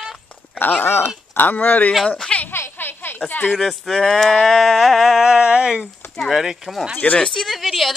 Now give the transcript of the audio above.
Are you ready? I'm ready. Hey, hey, hey, hey, Dad. Let's do this thing. You ready? Come on, get in. Did you see the video?